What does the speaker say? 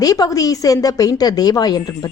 அதே பகுதியைச் சேர்ந்த பெயிண்டர் தேவா.